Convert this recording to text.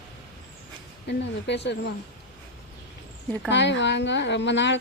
என்னது பேசணுமா? இருக்காங்க. ஹாய், வாங்க. ரொம்ப நாள்.